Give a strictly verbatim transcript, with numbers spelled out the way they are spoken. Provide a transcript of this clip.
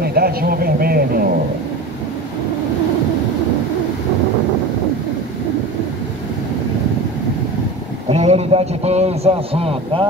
Prioridade um vermelho. Prioridade dois azul.